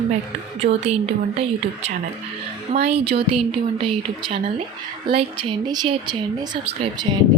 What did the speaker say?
Back to జ్యోతి ఇంటి వంట YouTube channel. మా ఈ జ్యోతి ఇంటి వంట యూట్యూబ్ ఛానల్ని లైక్ చేయండి, షేర్ చేయండి, సబ్స్క్రైబ్ చేయండి.